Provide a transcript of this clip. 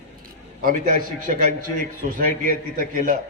आम्ही त्या शिक्षकांची एक सोसायटी आहे तिथं केलं.